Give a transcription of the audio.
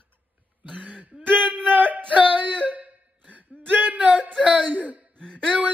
Didn't I tell you? Didn't I tell you? It was